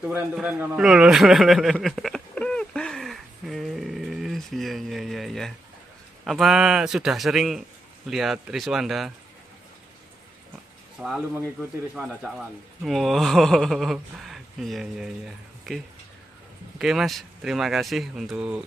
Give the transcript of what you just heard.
Turen-turen kono. Loh, loh, loh, loh, loh. Iya. Apa sudah sering lihat Riswanda? Selalu mengikuti Riswanda Cakwan. Wow. Iya. Oke. Oke, Mas, terima kasih untuk